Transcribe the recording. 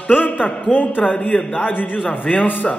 Tanta contrariedade e desavença.